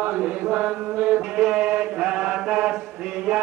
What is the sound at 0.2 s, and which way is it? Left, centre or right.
Mantra, right.